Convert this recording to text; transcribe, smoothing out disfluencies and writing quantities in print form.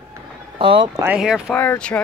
Oh, I hear fire truck.